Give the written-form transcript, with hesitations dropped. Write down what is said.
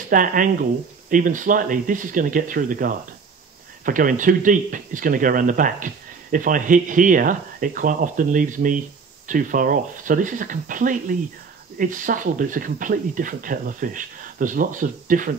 That angle, even slightly, this is going to get through the guard. If I go in too deep, it's going to go around the back. If I hit here, it quite often leaves me too far off. So this is a completely, it's subtle, but it's a completely different kettle of fish. There's lots of different